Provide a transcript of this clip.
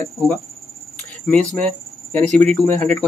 होगा। मेंस में यानी CBT 2 में 100।